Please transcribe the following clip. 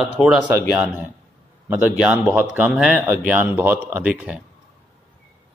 थोड़ा सा ज्ञान है, मतलब ज्ञान बहुत कम है, अज्ञान बहुत अधिक है।